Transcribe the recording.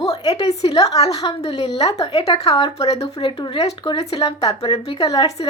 এটাই ছিল আলহামদুলিল্লাহ। তো এটা খাওয়ার পরে দুপুরে একটু রেস্ট করেছিলাম, তারপরে বিকালে আসছিলাম।